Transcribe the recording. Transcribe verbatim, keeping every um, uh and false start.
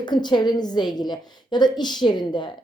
Yakın çevrenizle ilgili ya da iş yerinde.